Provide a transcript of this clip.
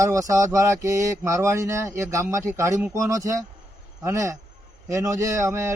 વસાવા દ્વારા કે એક મારવાડીને એ ગામમાંથી કાઢી મૂકવાનો છે અને એનો જે અમે.